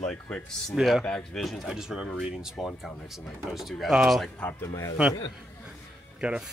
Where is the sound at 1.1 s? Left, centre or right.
Centre.